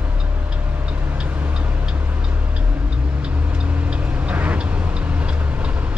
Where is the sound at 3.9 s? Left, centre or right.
Right.